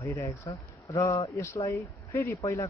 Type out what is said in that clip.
भइरहेको छ र यसलाई फेरि पहिला।